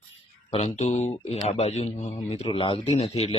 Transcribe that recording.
પરંતુ એ આ બાજુ મિત્રો લાગતી નથી એટલે.